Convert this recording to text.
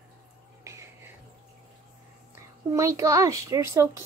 Oh my gosh, they're so cute.